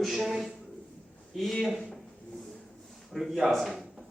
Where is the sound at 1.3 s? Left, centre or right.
Centre.